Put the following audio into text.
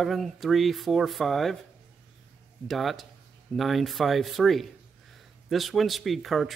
7345.953. This Windspeed cartridge